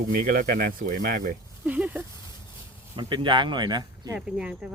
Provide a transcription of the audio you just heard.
ลูกนี้ก็แล้วกันนะสวยมากเลย มันเป็นยางหน่อยนะ ใช่เป็นยางแต่